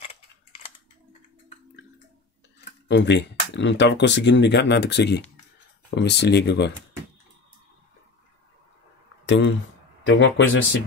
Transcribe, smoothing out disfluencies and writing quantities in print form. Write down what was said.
Vamos ver. Não tava conseguindo ligar nada com isso aqui. Vamos ver se liga agora. Tem alguma coisa USB.